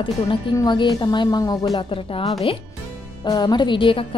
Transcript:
සති 3කින් වගේ තමයි මං ඔයගොල්ලෝ අතරට ආවේ. මට වීඩියෝ එකක්.